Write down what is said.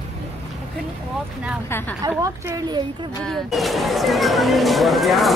I couldn't walk now. I walked earlier. You could have videoed.